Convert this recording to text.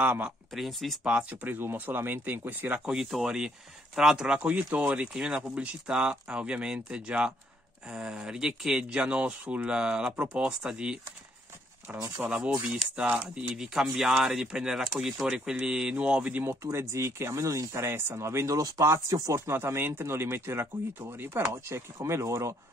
Ma per esigenze di spazio presumo solamente in questi raccoglitori. Tra l'altro raccoglitori che nella pubblicità ovviamente già riecheggiano sulla proposta di, ora non so, l'avevo vista, di cambiare, di prendere raccoglitori quelli nuovi di Mottura e Z, che a me non interessano, avendo lo spazio fortunatamente non li metto in raccoglitori, però c'è chi come loro.